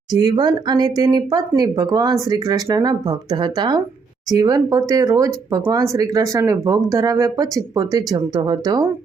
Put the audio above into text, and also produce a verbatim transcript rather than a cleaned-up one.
જીવન અને તેની પત્ની ભગવાન શ્રી કૃષ્ણના ભક્ત હતા. જીવન પોતે રોજ ભગવાન શ્રી કૃષ્ણને ભોગ ધરાવ્યા પછી જ પોતે જમતો હતો.